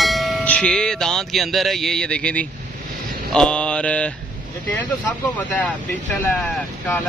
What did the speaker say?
6 दांत के अंदर है ये देखें जी। और डिटेल तो सबको पता है, बीटल है, काला।